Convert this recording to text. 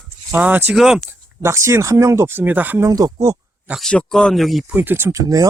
아, 지금 낚시인 한 명도 없습니다. 한 명도 없고, 낚시 여건 여기 이 포인트 참 좋네요.